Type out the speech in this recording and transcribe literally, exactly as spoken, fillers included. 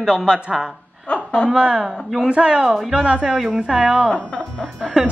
근데 엄마 자. 엄마 용사여 일어나세요 용사여.